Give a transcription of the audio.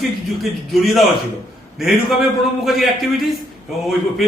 জড়িয়ে দেওয়া ছিল। নেহেরু কাপে প্রণব মুখার্জি অ্যাক্টিভিটিস এবং ওই।